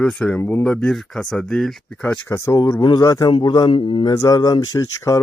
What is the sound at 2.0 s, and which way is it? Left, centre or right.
Speech, left.